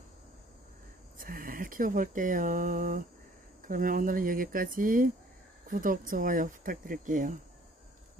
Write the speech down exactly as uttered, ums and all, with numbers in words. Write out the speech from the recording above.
잘 키워볼게요. 그러면 오늘은 여기까지. 구독, 좋아요 부탁드릴게요.